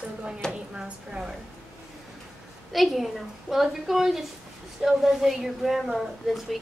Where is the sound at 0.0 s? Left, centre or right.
Centre.